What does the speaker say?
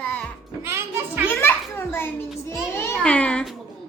Mən də yemək zorundayım indi. Hə.